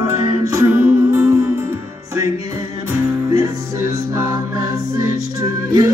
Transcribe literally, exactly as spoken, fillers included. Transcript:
And true, singing, this is my message to you.